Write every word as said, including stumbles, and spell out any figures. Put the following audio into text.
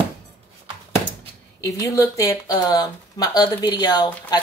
If you looked at um, my other video, I